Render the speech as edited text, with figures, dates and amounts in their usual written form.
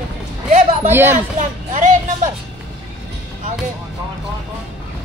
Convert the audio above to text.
ये अरे एक नंबर आगे।